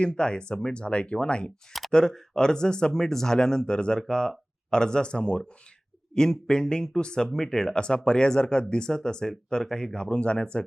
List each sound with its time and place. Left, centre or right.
0.0 s speech: left